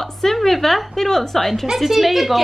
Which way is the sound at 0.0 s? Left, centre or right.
Centre.